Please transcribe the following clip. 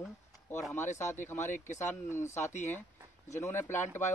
और हमारे साथ एक हमारे किसान साथी हैं जिन्होंने प्लांट बायो।